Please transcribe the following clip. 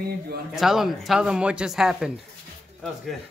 Tell them what just happened. That was good.